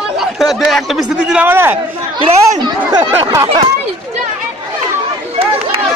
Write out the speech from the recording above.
দে একটা বিস্কুট দিদি না আমারে।